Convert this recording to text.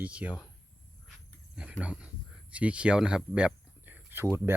สีเขียว นี่พี่น้อง สีเขียวนะครับ แบบ สูตรแบบ